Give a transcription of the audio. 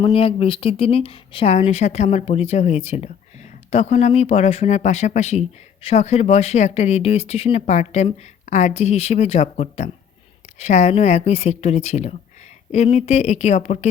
এমনই এক বৃষ্টির দিনে সায়নের সাথে আমার পরিচয় হয়েছিল। তখন আমি পড়াশোনার পাশাপাশি শখের বয়সে একটা রেডিও স্টেশনে পার্ট টাইম আরজি হিসেবে জব করতাম। সায়নও একই সেক্টরে ছিল। এমনিতে একে অপরকে।